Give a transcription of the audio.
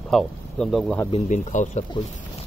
खाओ तुम लोग वहाँ बिन बिन खाओ सब कोई।